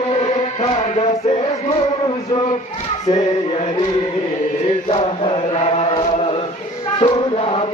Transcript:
खगसे गुरुजो से यरी ज़हरा।